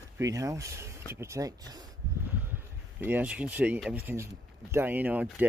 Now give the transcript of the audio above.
Greenhouse to protect. But yeah, as you can see, everything's dying or dead.